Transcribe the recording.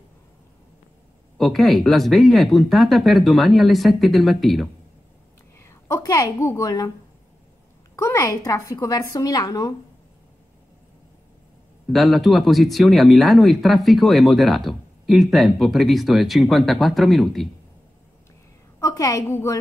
Ok, la sveglia è puntata per domani alle 7 del mattino. Ok Google, com'è il traffico verso Milano? Dalla tua posizione a Milano il traffico è moderato. Il tempo previsto è 54 minuti. Ok Google.